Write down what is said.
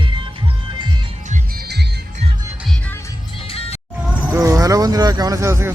তো হ্যালো বন্ধুরা, কেমন আছো? আশা করি।